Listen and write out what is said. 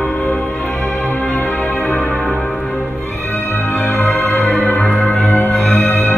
(no speech)